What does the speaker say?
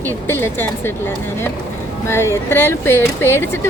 കിട്ടില്ല, ചാൻസ് കിട്ടില്ല. ഞാൻ എത്രയായാലും പേടിച്ചിട്ട്.